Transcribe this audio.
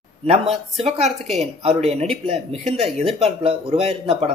நம்ம சிவகார்த்திகேயன் அவருடைய நடிப்புல மிகுந்த எதிர்பார்ப்புல உருவாயிருந்த படம்.